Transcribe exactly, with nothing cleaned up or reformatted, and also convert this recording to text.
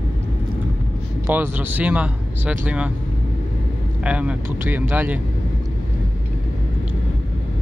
Pozdrav svima, svetlima. Evo me, putujem dalje.